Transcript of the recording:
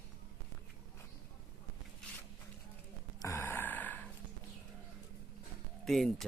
তিনটা।